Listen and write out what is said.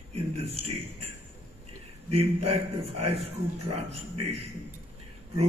In the state. The impact of high school transformation.